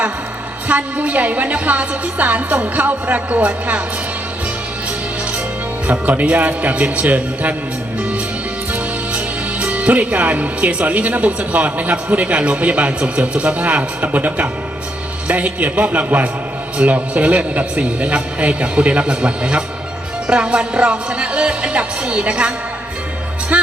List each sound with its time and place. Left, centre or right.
0.7 s a woman's voice: right
5.9 s a woman's voice: right
8.7 s a man's voice: right